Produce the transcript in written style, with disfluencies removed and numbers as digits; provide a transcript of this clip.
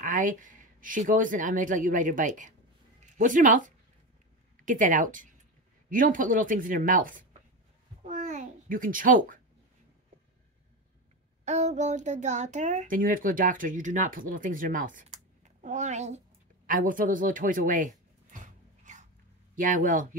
She goes and I'm going to let you ride your bike. What's in your mouth? Get that out. You don't put little things in your mouth. Why? You can choke. I'll go to the doctor. Then you have to go to the doctor. You do not put little things in your mouth. Why? I will throw those little toys away. Yeah, I will.